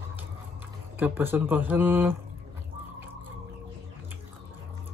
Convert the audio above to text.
Bosen-bosen.